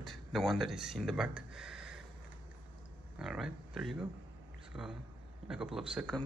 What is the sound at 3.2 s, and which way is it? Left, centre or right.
Speech, centre.